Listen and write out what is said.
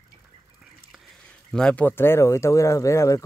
No hay potrero. Ahorita voy a ir a ver.